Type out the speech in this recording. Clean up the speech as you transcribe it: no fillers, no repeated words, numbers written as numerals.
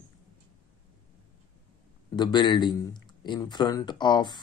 The building. In front of.